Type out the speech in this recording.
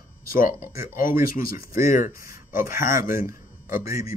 So it always was a fear of having a baby.